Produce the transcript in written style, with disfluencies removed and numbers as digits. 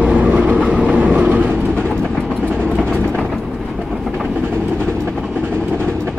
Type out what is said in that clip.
(no speech)